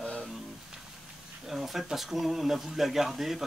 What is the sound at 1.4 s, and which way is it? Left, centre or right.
Speech, centre.